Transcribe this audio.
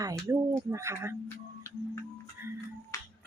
ายรูปนะคะ